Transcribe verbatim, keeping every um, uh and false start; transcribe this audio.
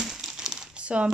So I'm